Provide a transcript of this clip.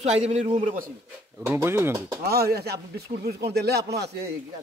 ଶୁଆଇଦେବିନି, ରୁମ୍ରେ ବସିବି। ରୁମ୍ ବସିଯାଉଛନ୍ତି? ହଁ, ବିସ୍କୁଟ ଫିସ୍କୁଟ କ'ଣ ଦେଲେ ଆପଣ ଆସିବେ।